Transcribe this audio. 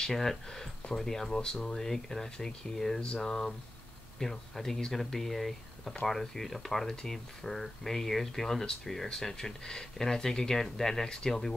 Yet for the most in the league, and I think he is. I think he's going to be a part of the future, a part of the team for many years beyond this 3-year extension. And I think again that next deal will be.